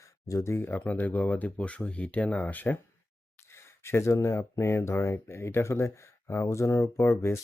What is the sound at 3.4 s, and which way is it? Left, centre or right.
Speech, left.